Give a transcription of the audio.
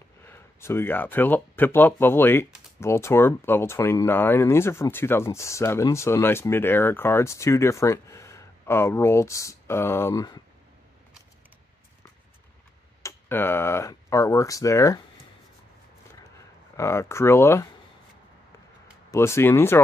So we got Piplup, level 8, Voltorb, level 29, and these are from 2007, so nice mid-era cards. Two different Ralts artworks there. Krilla, Blissey, and these are